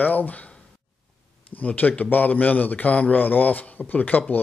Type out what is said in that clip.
Valve. I'm going to take the bottom end of the conrod off. I put a couple